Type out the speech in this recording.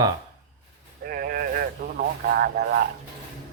เออ 065 นั่นล่ะ